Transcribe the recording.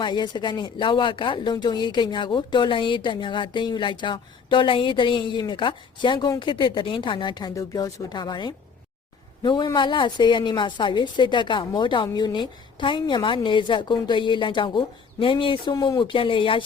ရဲစခန်းနှင့်လဝကလုံခြုံရေးဂိတ်များကိုတော်လှန်ရေးတပ်များကသိမ်းယူလိုက်ကြောင်းတော်လှန်ရေးသတင်းအရင်းမြစ်ကရန်ကုန်ခေတ်သစ်သတင်းဌာနထံသို့ပြောဆိုထားပါတယ်။နိုဝင်ဘာလ10ရက်နေ့မှစ၍စစ်တပ်ကမောတောင်မြို့နယ်ထိုင်းမြန်မာနယ်စပ်ကုန်သွယ်ရေးလမ်းကြောင်းကိုနယ်မြေစိုးမိုးမှုပြန်လည်ရ